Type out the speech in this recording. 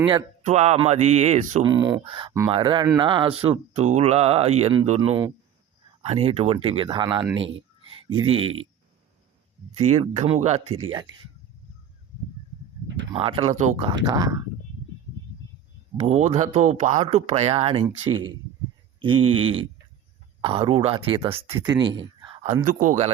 ధన్యత్వమదియే సుమ్ము మరణ సుప్తుల ఎందును అనేటువంటి విధానాన్ని ఇది దీర్ఘముగా తెలియాలి. మాటలతో కాక బోధతో పాటు ప్రయాణించి ఈ ఆరూఢాతీత స్థితిని అందుకోగల.